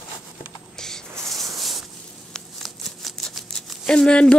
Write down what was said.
And then